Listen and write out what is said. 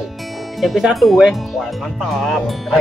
SMP 1, eh. Wah, mantap.